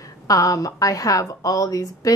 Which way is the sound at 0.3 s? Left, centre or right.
Left.